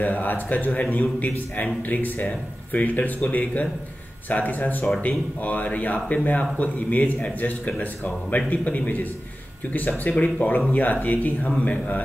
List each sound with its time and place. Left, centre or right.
0.0 s speech: left